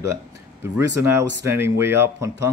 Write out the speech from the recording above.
段。The reason I was standing way up on